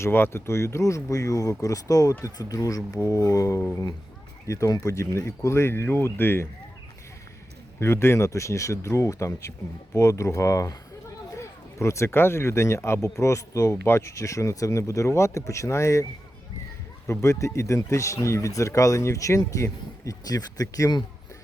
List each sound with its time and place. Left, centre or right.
0.0 s speech: left
7.8 s speech: left
17.1 s speech: left